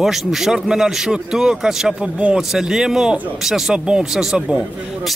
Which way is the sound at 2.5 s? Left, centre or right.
Centre.